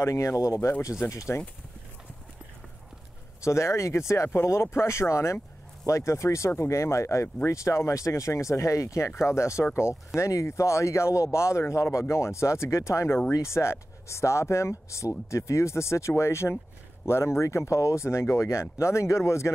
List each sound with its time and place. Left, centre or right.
0.0 s speech: left
1.3 s speech: left
3.4 s speech: left